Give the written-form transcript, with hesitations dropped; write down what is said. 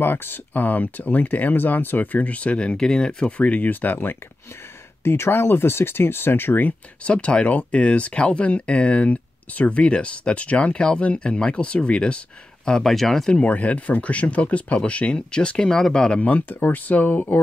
Box, a link to Amazon, so if you're interested in getting it, feel free to use that link. The Trial of the 16th Century subtitle is Calvin and Servetus. That's John Calvin and Michael Servetus, by Jonathan Moorhead from Christian Focus Publishing. Just came out about a month or so.